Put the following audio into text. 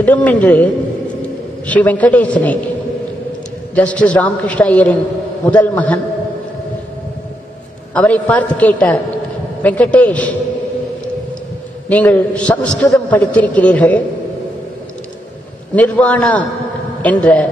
திடுமென்று Sri வெங்கடேசனை, justice Ramakrishna ஐயரின் முதல் மகன், அவரை பார்த்து கேட்டார், வெங்கடேஷ், நீங்கள் சம்ஸ்கிருதம் படித்திருக்கிறீர்கள், நிர்வாணா என்ற